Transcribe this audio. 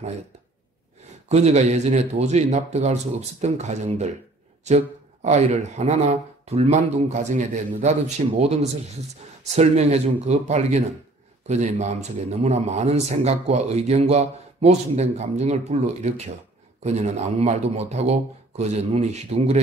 하나였다. 그녀가 예전에 도저히 납득할 수 없었던 가정들, 즉 아이를 하나나 둘만 둔 가정에 대해 느닷없이 모든 것을 설명해 준 그 발견은 그녀의 마음속에 너무나 많은 생각과 의견과 모순된 감정을 불러일으켜 그녀는 아무 말도 못하고 그저 눈이 휘둥그레.